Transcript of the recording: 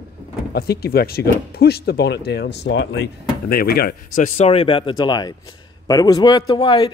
I think you've actually got to push the bonnet down slightly, and there we go. So sorry about the delay, but it was worth the wait.